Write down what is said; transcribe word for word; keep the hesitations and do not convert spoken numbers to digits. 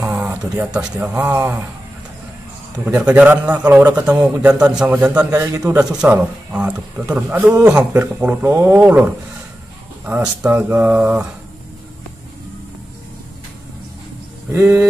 Ah, tuh di atas dia. Ah, tuh kejar-kejaran lah kalau udah ketemu jantan sama jantan kayak gitu udah susah loh. Ah, tuh udah turun. Aduh, hampir ke pulut loh, lur. Astaga. Eh.